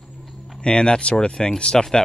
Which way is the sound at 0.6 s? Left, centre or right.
Centre.